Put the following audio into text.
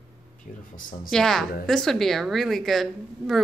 Beautiful sunset today. This would be a really good room.